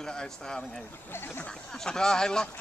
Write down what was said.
Uitstraling heeft. Zodra hij lacht,